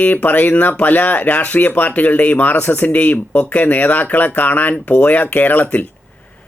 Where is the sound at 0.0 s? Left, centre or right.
Left.